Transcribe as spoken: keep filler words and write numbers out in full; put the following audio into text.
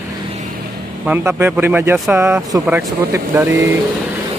Mantap ya Prima Jasa, super eksekutif dari.